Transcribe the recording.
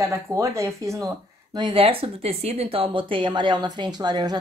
Cada cor, daí eu fiz no inverso do tecido, então eu botei amarelo na frente, laranja.